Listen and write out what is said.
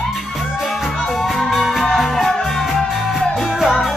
Here I